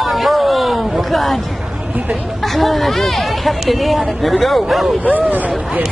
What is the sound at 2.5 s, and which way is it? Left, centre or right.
Speech, centre.